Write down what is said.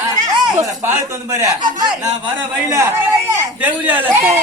உங்களை பார்த்து வந்து பாரு. நான் வர வழியில தேவடியால.